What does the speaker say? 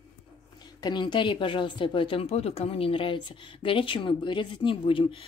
Комментарии, пожалуйста, по этому поводу, кому не нравится. Горячий мы резать не будем.